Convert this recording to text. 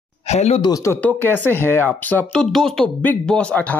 Hello दोस्तों, तो कैसे हैं आप सब। तो दोस्तों बिग बॉस 18।